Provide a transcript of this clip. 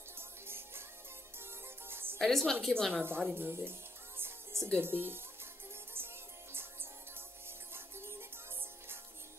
I just want to keep like my body moving. It's a good beat.